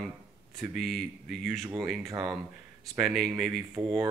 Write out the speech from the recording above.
To be the usual income, spending maybe 4